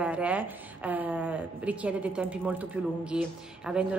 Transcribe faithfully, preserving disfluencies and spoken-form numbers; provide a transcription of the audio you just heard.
Eh, richiede dei tempi molto più lunghi, avendo